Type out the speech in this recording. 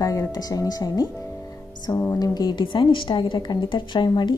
ಆಗಿರುತ್ತೆ, shiny shiny. So ನಿಮಗೆ ಈ ಡಿಸೈನ್ ಇಷ್ಟ ಆಗಿದ್ರೆ ಖಂಡಿತ ಟ್ರೈ ಮಾಡಿ.